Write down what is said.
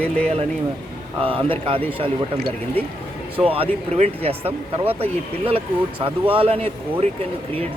వేయాలని అందరికీ ఆదేశాలు ఇవ్వటం జరిగింది. సో అది ప్రివెంట్ చేస్తాం. తర్వాత ఈ పిల్లలకు చదవాలనే కోరికని క్రియేట్.